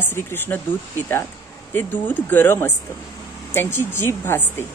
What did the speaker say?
श्रीकृष्ण दूध पितात, ते दूध गरम असतं, त्यांची जीभ भाजते.